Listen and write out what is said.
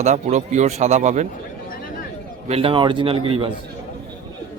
সাদা, পুরো পিওর সাদা পাবেন। বেলডাঙ্গা অরিজিনাল গিরিবাজ।